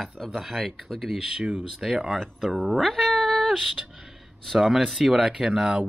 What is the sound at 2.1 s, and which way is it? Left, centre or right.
Speech, centre.